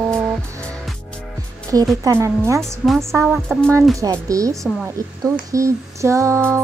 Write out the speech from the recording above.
Kiri kanannya semua sawah teman, jadi semua itu hijau.